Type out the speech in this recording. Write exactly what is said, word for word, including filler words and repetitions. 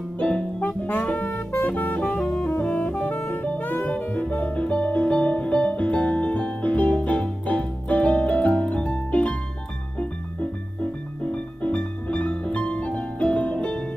(no speech)